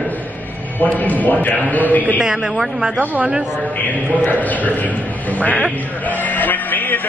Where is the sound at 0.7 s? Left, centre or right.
Left.